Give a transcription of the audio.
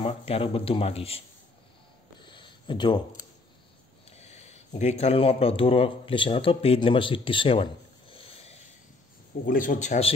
ત્યારે બધું માગીશ. જો, ગઈકાલનો આપણો અધૂરો લેસન હતો, પેજ નંબર 67, 1986.